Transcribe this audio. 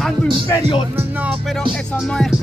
Imperio. No, no, pero eso no es.